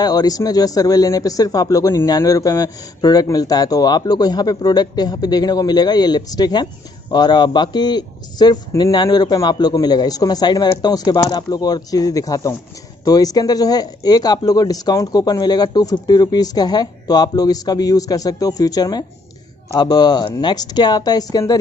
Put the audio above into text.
और इसमें जो है सर्वे लेने पे सिर्फ आप लोगों को 99 रुपये में प्रोडक्ट मिलता है। तो आप लोग को यहाँ पे प्रोडक्ट यहाँ पे देखने को मिलेगा, ये लिपस्टिक है और बाकी सिर्फ 99 रुपये में आप लोग को मिलेगा। इसको मैं साइड में रखता हूँ, उसके बाद आप लोग को और चीज़ें दिखाता हूँ। तो इसके अंदर जो है एक आप लोगों को डिस्काउंट कूपन मिलेगा, 250 रुपीज़ का है, तो आप लोग इसका भी यूज़ कर सकते हो फ्यूचर में। अब नेक्स्ट क्या आता है इसके अंदर,